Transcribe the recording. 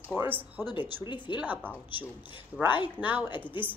Course, how do they truly feel about you? Right now, at this